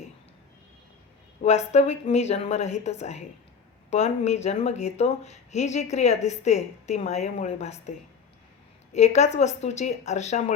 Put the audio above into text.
वास्तविक मी जन्मरहितच आहे, पण मी जन्म घेतो ही जी क्रिया दिसते ती मायेमुळे भासते. एकाच वस्तूची आरशामुळे.